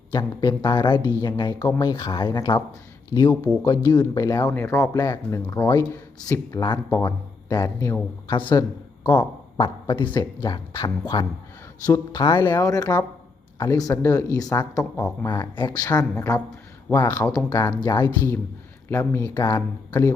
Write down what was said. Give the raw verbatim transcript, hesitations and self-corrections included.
ยังเป็นตายร้ายดียังไงก็ไม่ขายนะครับลิเวอร์พูลก็ยื่นไปแล้วในรอบแรก หนึ่งร้อยสิบ ล้านปอนด์แต่นิวคาสเซิลก็ปัดปฏิเสธอย่างทันควัน สุดท้ายแล้วนะครับอเล็กซานเดอร์อีซักต้องออกมา action นะครับ ว่าเขาต้องการย้ายทีม แล้วมีการเขาเรียก